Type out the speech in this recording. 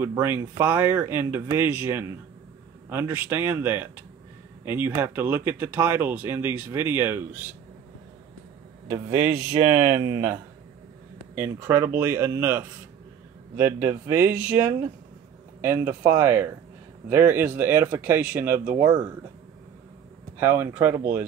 Would bring fire and division. Understand that. And you have to look at the titles in these videos. Division. Incredibly enough. The division and the fire. There is the edification of the word. How incredible is